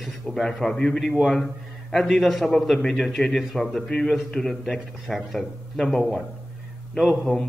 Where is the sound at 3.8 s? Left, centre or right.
Centre.